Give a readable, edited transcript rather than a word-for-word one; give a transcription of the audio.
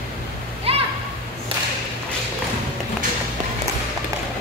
Yeah.